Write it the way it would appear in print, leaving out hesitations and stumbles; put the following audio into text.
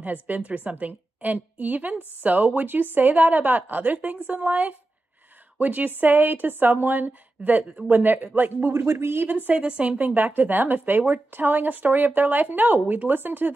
Has been through something. And even so, would you say that about other things in life? Would you say to someone that when they're like, would we even say the same thing back to them if they were telling a story of their life? No, we'd listen to